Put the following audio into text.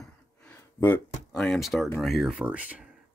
But I am starting right here first.